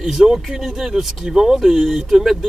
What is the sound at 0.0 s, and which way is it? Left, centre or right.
Speech, centre.